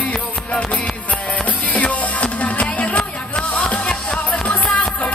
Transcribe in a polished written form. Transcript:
ยมและพี่แสนนิยม อยากแลอยากรู้อยากลองอยากจองและผู้สร้างสม